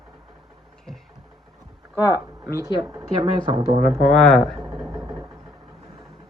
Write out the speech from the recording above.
โอเค ก็มีเทียบให้สองตัวนะ เพราะว่า